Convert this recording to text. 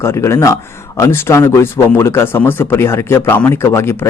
ಕಾರ್ಯಗಳನ್ನು ಅನುಷ್ಠಾನಗೊಳಿಸುವ ಮೂಲಕ ಸಮಸ್ಯೆ ಪರಿಹಾರಕ್ಕೆ ಪ್ರಾಮಾಣಿಕವಾಗಿ.